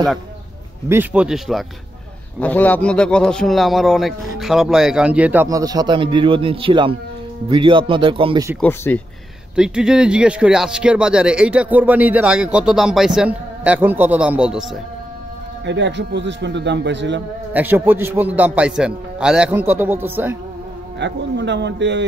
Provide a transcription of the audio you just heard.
লাখ। 20-25 লাখ। আসলে আপনাদের কথা শুনলে আমারও অনেক খারাপ লাগে, কারণ যেহেতু আপনাদের সাথে আমি দীর্ঘদিন ছিলাম, ভিডিও আপনাদের কম বেশি করছি। তো একটু যদি জিজ্ঞেস করি, আজকের বাজারে এইটা কোরবানি ঈদের আগে কত দাম পাইছেন, এখন কত দাম বলতেছে? এটা 125 পর্যন্ত দাম পাইছিলাম। 125 পর্যন্ত দাম পাইছেন, আর এখন কত বলতেছে? এখন মোটামুটি।